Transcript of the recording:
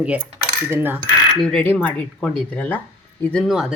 ಇದನ್ನು ನೀವು ರೆಡಿ ಮಾಡಿ ಇಟ್ಕೊಂಡಿದ್ರಲ್ಲ, ಇದನ್ನು.